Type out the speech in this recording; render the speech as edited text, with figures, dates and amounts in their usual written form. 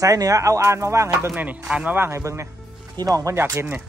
สายเหนือเอาอานมาว่างให้เบิ่งหน่อยนี่ อานมาว่างให้เบิ่งหน่อย พี่น้องเพิ่นอยากเห็นนี่